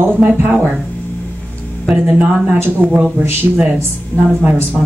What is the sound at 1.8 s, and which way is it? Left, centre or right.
A woman's voice, right.